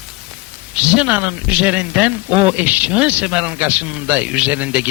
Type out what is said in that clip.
Zinanın üzerinden o eşeğin semerengasında üzerinde.